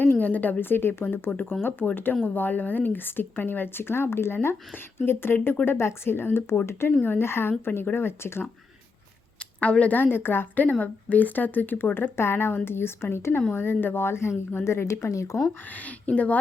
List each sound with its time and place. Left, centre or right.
0.0 s speech: left
9.6 s speech: left
10.0 s speech: left
12.1 s speech: left
15.7 s speech: left